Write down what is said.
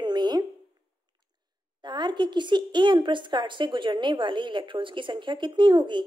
में तार के किसी ए अनुप्रस्थ काट से गुजरने वाले इलेक्ट्रॉन्स की संख्या कितनी होगी?